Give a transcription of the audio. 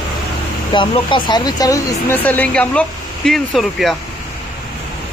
तो हम लोग का सर्विस चार्ज इसमें से लेंगे हम लोग 300 रुपया।